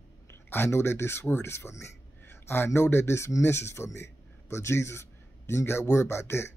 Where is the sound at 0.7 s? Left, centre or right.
Left.